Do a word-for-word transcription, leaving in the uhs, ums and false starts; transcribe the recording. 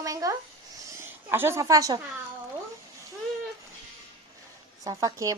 Mango. আসো সাফা, আসো। সাফা খেয়ে।